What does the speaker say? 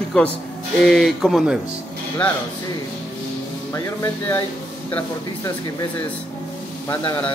Como nuevos. Claro, sí. Mayormente hay transportistas que en veces mandan a la